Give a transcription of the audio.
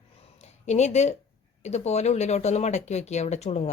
ഇനി ഇതുപോലെ ഉള്ളിലോട്ടൊന്ന് മടക്കി വെക്കുക, അവിടെ ചുളുങ്ങാം.